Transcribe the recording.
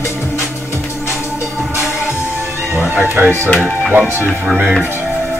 Right, okay, so once you've removed